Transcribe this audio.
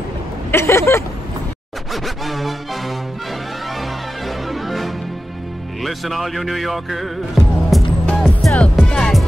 Listen, all you New Yorkers. So, guys,